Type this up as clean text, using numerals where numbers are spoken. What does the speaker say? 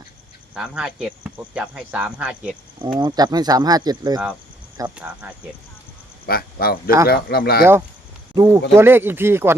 357ผมจับให้357 อ๋อจับให้357เลย ครับ ครับ 357 ไปเราดึกแล้วล่ำลา เดี๋ยวดูตัวเลขอีกทีก่อน